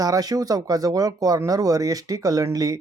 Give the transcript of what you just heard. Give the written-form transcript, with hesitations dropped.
Dharashiv चौकाजवळ कॉर्नरवर ST कलंडली.